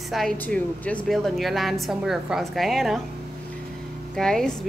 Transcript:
Decide to just build on your land somewhere across Guyana, guys,